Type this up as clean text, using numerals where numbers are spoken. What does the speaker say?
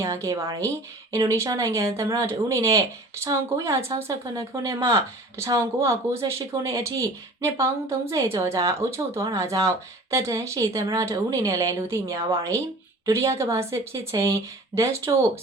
ညာခဲ့ပါတယ်။အင်ဒိုနီးရှားနိုင်ငံသမ္မတတဦးအနေနဲ့1968ခုနှစ်မှ1998ခုနှစ်အထိနှစ်ပေါင်း30ကျော်ကြာအုပ်ချုပ်သွားတာကြောင့်သက်တမ်းရှည်သမ္မတတဦးအနေနဲ့လည်းလူသိများပါတယ်။ဒုတိယကမ္ဘာစစ်ဖြစ်ချိန် Dutch တို့